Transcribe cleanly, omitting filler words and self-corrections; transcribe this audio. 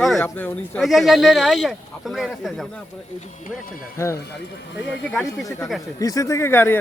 এই যে মেয়েরা, এই যে তোমরা এই রাস্তায় যাও, ওই রাস্তায় যাও। হ্যাঁ। এই যে গাড়ি পিছিয়ে থেকে আসে। পিছে থেকে গাড়ি।